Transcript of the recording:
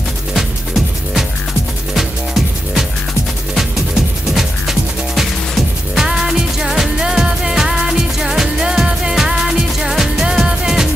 I need your loving, I need your loving, I need your loving.